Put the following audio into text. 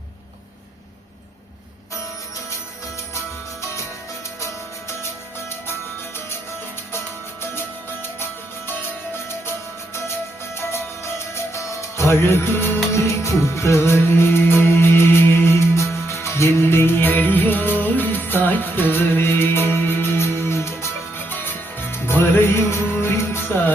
அழகூரில் பூத்தவளே, என்னை அடியோடு சாய்த்தவளே, மலையூரில்.